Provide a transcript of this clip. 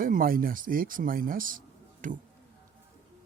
Minus x minus two.